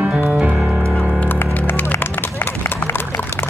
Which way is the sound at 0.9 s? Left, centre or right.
Centre.